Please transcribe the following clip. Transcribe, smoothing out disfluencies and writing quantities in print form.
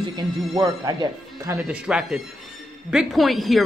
And do work. I get kind of distracted. Big point here.